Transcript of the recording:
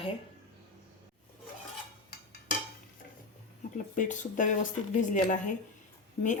आहे. आपलं पीठसुद्धा व्यवस्थित भिजलेलं आहे. मी.